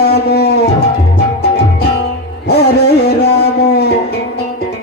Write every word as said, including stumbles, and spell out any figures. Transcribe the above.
Ram Hare Ram.